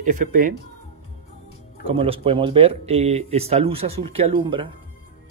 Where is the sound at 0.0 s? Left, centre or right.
Right.